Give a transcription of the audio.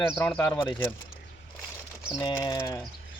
ત્રણ તારવાળી છે અને.